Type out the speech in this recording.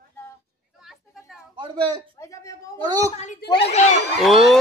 পড়বে, পড়ুক, পড়েছে। ও।